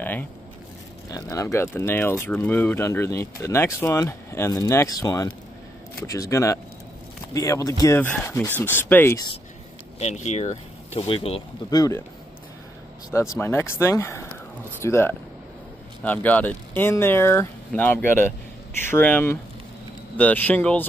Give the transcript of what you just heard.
Okay. And then I've got the nails removed underneath the next one and the next one, which is gonna be able to give me some space in here to wiggle the boot in. So that's my next thing. Let's do that. I've got it in there. Now I've got to trim the shingles.